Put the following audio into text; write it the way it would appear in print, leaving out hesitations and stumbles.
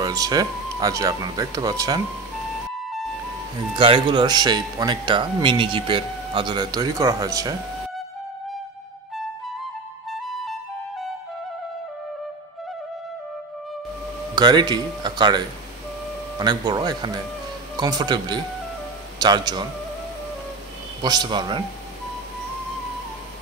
রয়েছে। আজ আপনারা দেখতে পাচ্ছেন গাড়িগুলোর শেপ অনেকটা মিনি জিপের আদলে তৈরি করা হয়েছে। গাড়িটি আকারে অনেক বড়, এখানে কমফোর্টেবলি চারজন বসতে পারবেন।